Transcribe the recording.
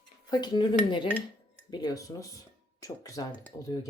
Fakirin ürünleri biliyorsunuz çok güzel oluyor.